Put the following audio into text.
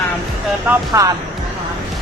สเกิร์ตรอบคันนะคะ